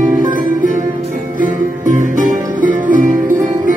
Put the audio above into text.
(no speech)